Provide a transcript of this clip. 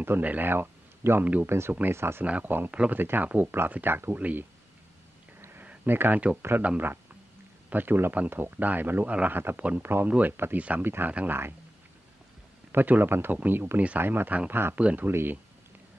ต้นได้แล้วย่อมอยู่เป็นสุขในศาสนาของพระพุทธเจ้าผู้ปราศจากธุลี ในการจบพระดำรัส พระจุลปันถกได้บรรลุอรหัตผลพร้อมด้วยปฏิสัมภิทาทั้งหลาย พระจุลปันถกมีอุปนิสัยมาทางผ้าเปื้อนธุลี